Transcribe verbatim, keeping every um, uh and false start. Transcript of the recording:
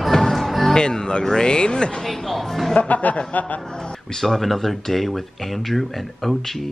In the green. We still have another day with Andrew and O G.